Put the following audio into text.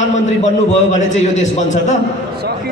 प्रधानमन्त्री बन्नुभयो भने चाहिँ यो देश बन्छ त?